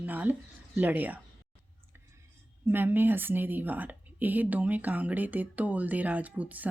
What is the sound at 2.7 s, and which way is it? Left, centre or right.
A woman's voice, right.